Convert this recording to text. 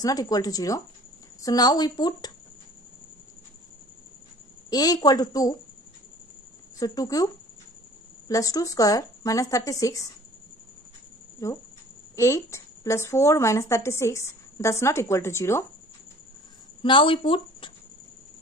Not equal to 0. So now we put a equal to 2. So 2 cube plus 2 square minus 36, 0, 8 plus 4 minus 36 does not equal to 0. Now we put